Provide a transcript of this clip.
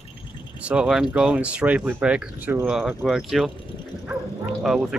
So I'm going straightly back to Guayaquil with a